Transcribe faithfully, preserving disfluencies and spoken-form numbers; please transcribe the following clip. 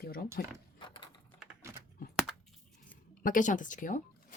Diyorum. Makyaj çantası çıkıyor.